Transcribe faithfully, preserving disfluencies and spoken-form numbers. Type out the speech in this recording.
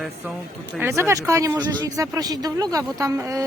Są tutaj w Ale zobacz, razie potrzeby. kochanie, możesz ich zaprosić do vloga, bo tam y,